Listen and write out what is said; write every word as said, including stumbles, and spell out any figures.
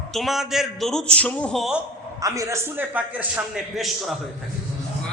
তোমাদের দরুদ সমূহ আমি রাসূলের পাকের সামনে পেশ করা হয়ে থাকে।